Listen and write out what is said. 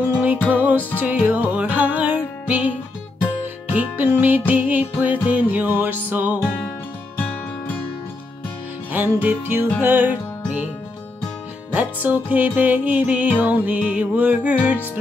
Me close to your heartbeat, keeping me deep within your soul. And if you hurt me, that's okay, baby, only words.